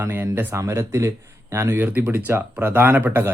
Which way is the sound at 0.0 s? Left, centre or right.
Right.